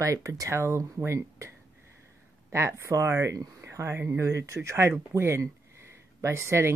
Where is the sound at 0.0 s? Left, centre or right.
Right.